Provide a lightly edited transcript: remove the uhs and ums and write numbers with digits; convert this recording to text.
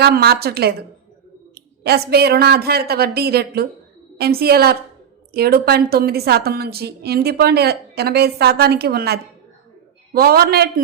మార్చట్లేదు. SBI రుణ ఆధారిత వడ్డీ రేట్లు MCLR 7.9% నుంచి 8.85%కి ఉన్నది. ఓవర్నైట్.